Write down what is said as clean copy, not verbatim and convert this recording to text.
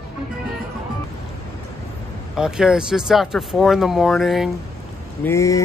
Okay, it's just after 4 in the morning. Me,